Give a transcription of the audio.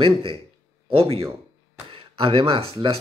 Obvio. Además, las